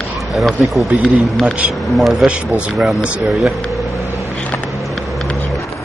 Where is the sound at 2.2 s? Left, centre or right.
Centre.